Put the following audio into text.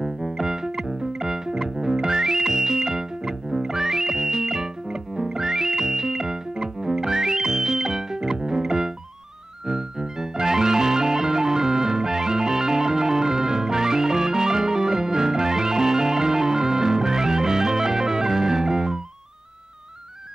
(no speech)